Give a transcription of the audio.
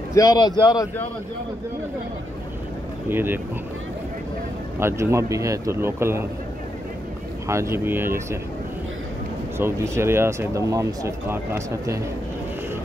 ये देखो आज जुम्मा भी है तो लोकल हाजी भी है, जैसे सऊदी से, रियाद से, दम्माम से, कहाँ कहाँ से आते हैं।